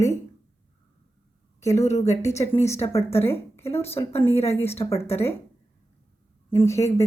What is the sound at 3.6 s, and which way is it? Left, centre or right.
Speech, left.